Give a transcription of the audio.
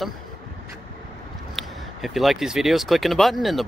If you like these videos, click on the button in the